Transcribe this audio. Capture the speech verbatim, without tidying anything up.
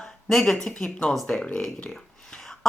Negatif hipnoz devreye giriyor.